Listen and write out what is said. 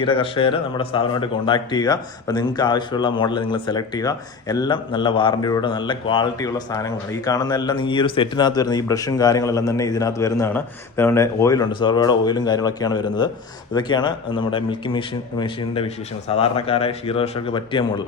കർഷകർ നമ്മുടെ സ്ഥാപനമായിട്ട് കോൺടാക്ട് ചെയ്യുക. അപ്പോൾ നിങ്ങൾക്ക് ആവശ്യമുള്ള മോഡൽ നിങ്ങൾ സെലക്ട് ചെയ്യുക. എല്ലാം നല്ല വാറണ്ടിയോടെ നല്ല ക്വാളിറ്റിയുള്ള സാധനങ്ങളാണ്. ഈ കാണുന്ന എല്ലാം ഈ ഒരു സെറ്റിനകത്ത് വരുന്ന ഈ ബ്രഷും കാര്യങ്ങളെല്ലാം തന്നെ ഇതിനകത്ത് വരുന്നതാണ്. പിന്നെ ഓയിലുണ്ട്, സെർവോയുടെ ഓയിലും കാര്യങ്ങളൊക്കെയാണ് വരുന്നത്. ഇതൊക്കെയാണ് നമ്മുടെ മിൽക്ക് മെഷീന്റെ വിശേഷങ്ങൾ. സാധാരണക്കാരായ ക്ഷീരകർഷകർക്ക് പറ്റിയ മോഡൽ.